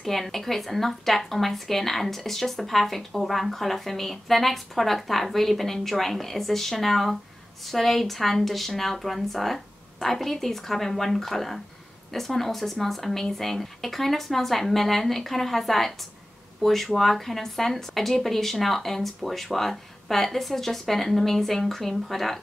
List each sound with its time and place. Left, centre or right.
0.0 s a woman's voice: centre